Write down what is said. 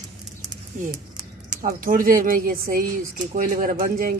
ये अब थोड़ी देर में ये सही इसके कोयले वगैरह बन जाएंगे।